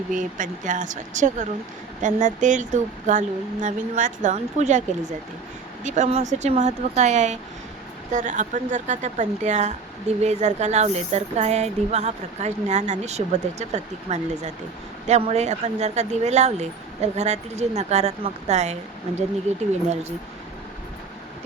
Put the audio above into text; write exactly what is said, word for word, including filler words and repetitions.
दिवे, पणत्या स्वच्छ करून त्यांना तेल तूप घालून नवीन वात लावून पूजा केली जाते. दीप अमावास्येचे महत्त्व काय आहे? तर आपण जर का त्या पणत्या, दिवे जर का लावले तर काय आहे, दिवा हा प्रकाश, ज्ञान आणि शुभतेचे प्रतीक मानले जाते. त्यामुळे आपण जर का दिवे लावले तर घरातील जी नकारात्मकता आहे, म्हणजे निगेटिव्ह एनर्जी.